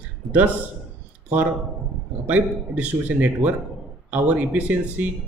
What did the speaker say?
Thus, for pipe distribution network, our efficiency